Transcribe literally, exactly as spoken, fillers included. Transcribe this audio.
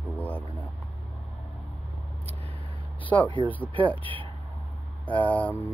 Who will ever know. So here's the pitch. Um,